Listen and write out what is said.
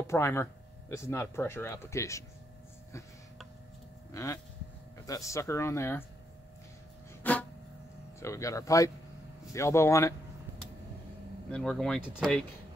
Primer. This is not a pressure application. All right, got that sucker on there. So we've got our pipe, the elbow on it. And then we're going to take